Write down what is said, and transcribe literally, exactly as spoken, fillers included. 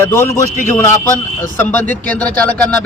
या दोन गोष्टी घेऊन आपण संबंधित केंद्र चालकांना.